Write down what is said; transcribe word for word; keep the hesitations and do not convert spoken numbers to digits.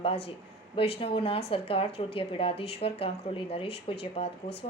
અંબાજી વૈષ્ણવોના સરકાર તૃતીય પીઠાધીશ્વર કાંકરોલી નરેશ પૂજ્યપાદ ગોસ્વામી.